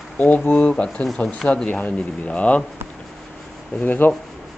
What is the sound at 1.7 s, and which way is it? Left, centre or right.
Speech, left.